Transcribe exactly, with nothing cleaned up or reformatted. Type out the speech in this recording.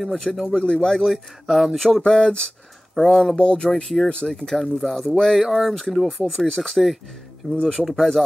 Much it, no wiggly waggly. Um, the shoulder pads are on a ball joint here, so they can kind of move out of the way. Arms can do a full three sixty. If you move those shoulder pads out.